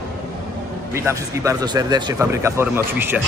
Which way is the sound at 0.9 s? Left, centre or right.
Centre.